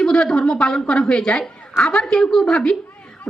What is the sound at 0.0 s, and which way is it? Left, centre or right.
A man's voice, centre.